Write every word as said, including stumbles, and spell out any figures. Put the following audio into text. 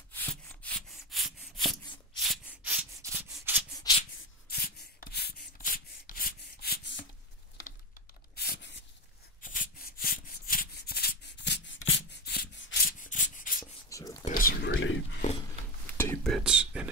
So there's some really deep bits in